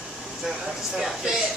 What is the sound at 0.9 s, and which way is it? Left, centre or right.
Speech, centre.